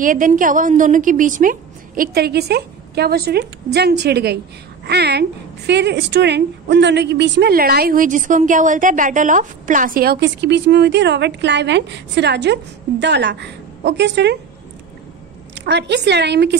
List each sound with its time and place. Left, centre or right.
0.0 s a woman's voice: right
15.5 s a woman's voice: right